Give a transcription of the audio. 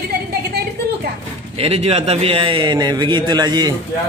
Kita edit dulu, Kak. Edit juga, tapi ya ini begitulah ji.